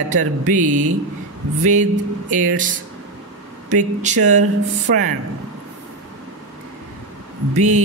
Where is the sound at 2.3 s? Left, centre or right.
Right.